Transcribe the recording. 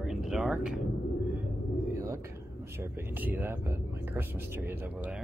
In the dark. If you look, I'm not sure if you can see that, but my Christmas tree is over there.